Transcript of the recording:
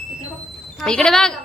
इकडे बघ.